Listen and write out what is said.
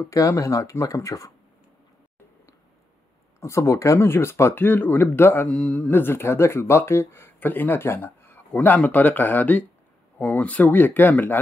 كامل هنا كما راكم تشوفوا. نصبو كامل، نجيب spatule ونبدا ننزل في هذاك الباقي في الإناء تاعنا، ونعمل الطريقة هذه ونسويه كامل.